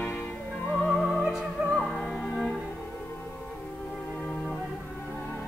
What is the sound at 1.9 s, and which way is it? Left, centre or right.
Music, centre.